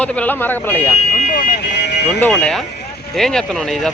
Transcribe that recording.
పిల్లల మరక పిల్లలయ్యా? రెండు ఉన్నాయా? ఏం చెప్తున్నావు ఈ జత?